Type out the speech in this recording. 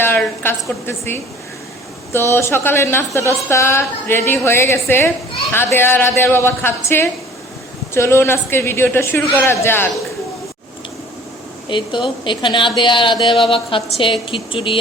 আর কাজ করতেছি। তো সকালের নাস্তা টাস্তা রেডি হয়ে গেছে, আদে আর আদেয়ার বাবা খাচ্ছে। চলুন আজকের ভিডিওটা শুরু করা যাক। এই তো এখানে আদে আর আদেয়ার বাবা খাচ্ছে খিচুড়ি।